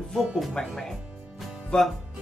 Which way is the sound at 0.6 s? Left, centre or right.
Centre.